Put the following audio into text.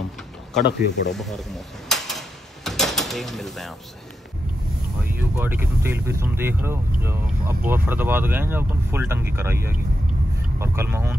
कड़क ही पड़ो बाहर का मौसम। ठीक है, मिलते हैं आपसे। भाई ये गाड़ी कितना तेल फिर तुम देख रहे हो, जो अब बहुत फरीदाबाद गए हैं जब अपन फुल टंकी कराई है। और कल मैं हूँ।